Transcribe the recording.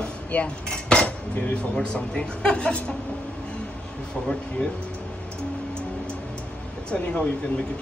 Yeah. Okay, we forgot something. We forgot here. It's anyhow you can make it.